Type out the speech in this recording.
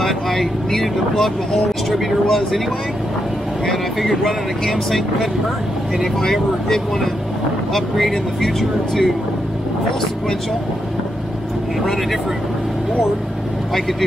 But I needed to plug the whole distributor was anyway, and I figured running a CamSync couldn't hurt. And if I ever did want to upgrade in the future to full sequential and run a different board, I could do